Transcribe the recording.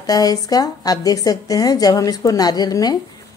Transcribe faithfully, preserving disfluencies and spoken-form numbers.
आता है इसका। आप देख सकते हैं जब हम इसको नारियल में।